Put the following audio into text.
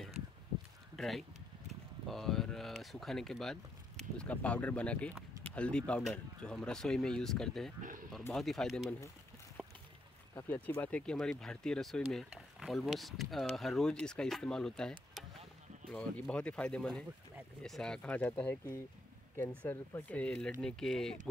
Dry और सुखाने के बाद उसका पाउडर बना के हल्दी पाउडर जो हम रसोई में यूज़ करते हैं और बहुत ही फ़ायदेमंद है। काफ़ी अच्छी बात है कि हमारी भारतीय रसोई में ऑलमोस्ट हर रोज़ इसका इस्तेमाल होता है और ये बहुत ही फ़ायदेमंद है। ऐसा कहा जाता है कि कैंसर से लड़ने के।